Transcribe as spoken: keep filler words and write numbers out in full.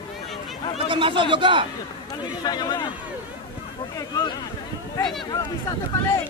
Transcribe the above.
Tekan masuk Yoga. Oke, good. Eh, kalau bisa cepat deh.